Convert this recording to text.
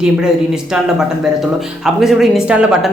ചെയ്യുമ്പോഴേ ഒരു ഇൻസ്റ്റാളിന്റെ ബട്ടൺ വരത്തുള്ളൂ. അപ്പോൾ ഇവിടെ ഇൻസ്റ്റാളിന്റെ ബട്ടൺ.